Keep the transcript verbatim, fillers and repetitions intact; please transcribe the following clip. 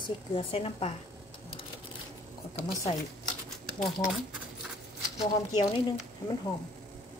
ใส่เกลือใส่น้ำปลา ก็มาใส่ หัวหอม หัวหอมเจียวนิดนึงให้มันหอม